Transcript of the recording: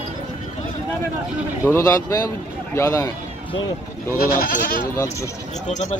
दो दो दांत पे हैं, ज़्यादा हैं? दो दो दांत पे, दो दो दांत पे।